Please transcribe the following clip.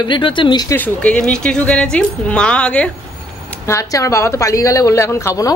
Favourite হচ্ছে মিষ্টি সুখ। এই যে মিষ্টি সুখ এনেছি, মা আগে খাচ্ছে, আমার বাবা তো পালিয়ে গেলে বললো এখন খাবো না।